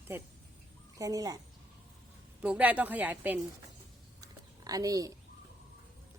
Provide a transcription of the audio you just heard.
เสร็จ แค่นี้แหละ ปลูกได้ต้องขยายเป็น อันนี้